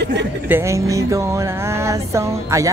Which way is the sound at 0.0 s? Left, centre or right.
Right.